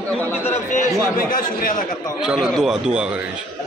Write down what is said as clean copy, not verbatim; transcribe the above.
उनकी तरफ से शुएब भाई का शुक्रिया अदा करता हूँ। चलो दुआ दुआ करें।